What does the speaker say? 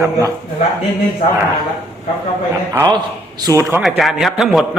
ครับเนาะ นั่นละเน้นเน้นสามหาละกลับไปเนี่ย เอาสูตรของอาจารย์ครับทั้งหมด